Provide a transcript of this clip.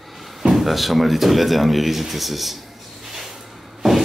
Da schau mal die Toilette an, wie riesig das ist.